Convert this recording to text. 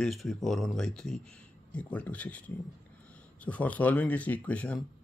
Raised to the power 1 by 3 equal to 16. So for solving this equation,